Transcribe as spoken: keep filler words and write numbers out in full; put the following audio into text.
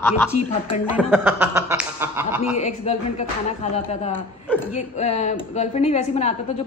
ये चीप हथकंडे ना, अपनी एक्स गर्लफ्रेंड का खाना खा जाता था। ये गर्लफ्रेंड ही वैसे बनाता था जो।